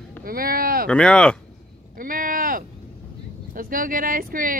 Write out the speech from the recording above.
Ramiro! Ramiro! Ramiro! Let's go get ice cream!